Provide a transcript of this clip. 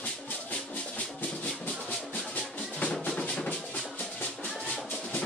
(no speech)